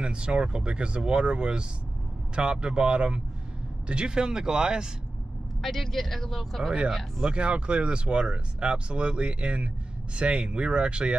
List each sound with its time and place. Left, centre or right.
0.0 s speech: right
5.6 s speech: centre
7.2 s speech: right